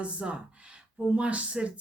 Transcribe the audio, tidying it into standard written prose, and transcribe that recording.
Помаж серця.